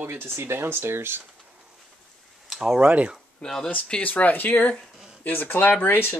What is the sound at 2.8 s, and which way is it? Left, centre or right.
Speech, right.